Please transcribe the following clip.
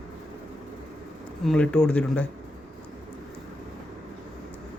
നമ്മൾ ഇട്ട് കൊടുത്തിട്ടുണ്ട്.